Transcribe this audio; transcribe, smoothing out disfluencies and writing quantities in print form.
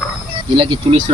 এলা কি চুলি।